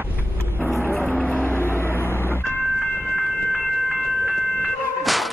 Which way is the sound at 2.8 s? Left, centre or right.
Centre.